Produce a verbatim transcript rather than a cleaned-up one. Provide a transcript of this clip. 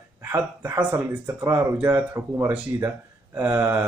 حتى حصل الاستقرار وجاءت حكومة رشيدة.